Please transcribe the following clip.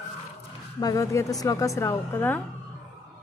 భగవద్గీత శ్లోకాస్ రావు కదా.